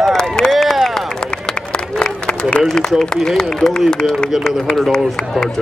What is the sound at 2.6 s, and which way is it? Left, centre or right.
A man's voice, centre.